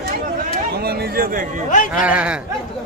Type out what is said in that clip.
আমরা নিজে দেখি। হ্যাঁ হ্যাঁ হ্যাঁ।